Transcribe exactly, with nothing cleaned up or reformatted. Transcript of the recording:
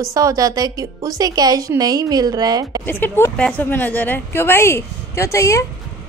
गुस्सा हो जाता है कि उसे कैश नहीं मिल रहा है। बिस्किट पूरे पैसों में नजर है। क्यों भाई, क्यों चाहिए?